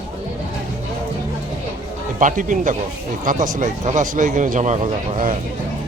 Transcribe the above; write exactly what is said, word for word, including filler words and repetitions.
এই বাটি পিন দেখো, এই কাঁথা সেলাই, কাঁথা সেলাই জামা দেখো, হ্যাঁ।